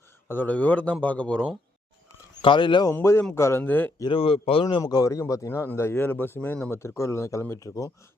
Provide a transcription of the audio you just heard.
அதோட விவரம் தான் பார்க்க போகிறோம். காலையில் 9:45லேருந்து இரவு 11:45 வரைக்கும் பார்த்தீங்கன்னா இந்த 7 பஸ்ஸுமே நம்ம திருக்கோயிலேருந்து கிளம்பிட்டுருக்கோம்.